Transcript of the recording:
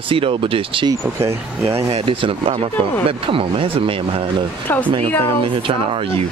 Tostitos, but just cheap. Okay. Yeah, I ain't had this in a, oh, my fault. Baby, come on, man. There's a man behind us. Man, I think I'm in here trying to argue.